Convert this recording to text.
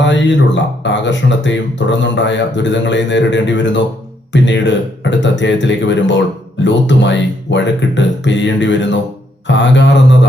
സാറായിയിലുള്ള ആകർഷണത്തെയും തുടർന്നുണ്ടായ ദുരിതങ്ങളെയും നേരിടേണ്ടി വരുന്നു. പിന്നീട് അടുത്ത അധ്യായത്തിലേക്ക് വരുമ്പോൾ ലോത്തുമായി വഴക്കിട്ട് പിരിയേണ്ടി വരുന്നു. ഹാഗാർ എന്ന